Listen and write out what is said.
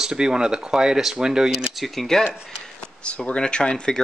To be one of the quietest window units you can get. So we're going to try and figure